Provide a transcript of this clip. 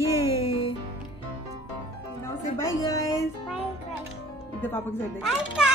Yay! Now say bye guys. Bye guys. इधर पापा के साथ देखो।